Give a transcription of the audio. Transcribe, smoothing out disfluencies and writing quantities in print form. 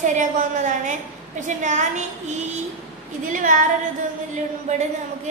ശരിയാക്കാവുന്നതാണ്. പക്ഷെ ഞാൻ ഇതിൽ വേറൊരു ഇതൊന്നും ഇവിടെ നമുക്ക്.